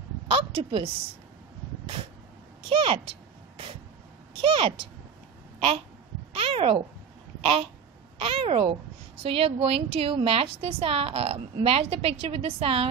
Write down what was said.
Octopus. K, cat. K, cat. A, arrow. A, arrow. So you're going to match the picture with the sound.